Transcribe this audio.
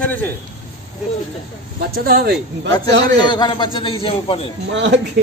বাচ্চা তো হবে, বাচ্চা হবে, ওখানে বাচ্চা দেখেছি উপরে।